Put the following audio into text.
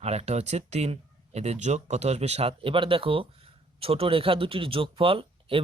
আর একটা হচ্ছে 3, এদের যোগ কত আসবে? 7। এবার দেখো ছোট রেখা দুটির যোগফল।